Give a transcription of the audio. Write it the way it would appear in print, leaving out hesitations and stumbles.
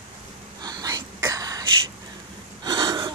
Oh my gosh.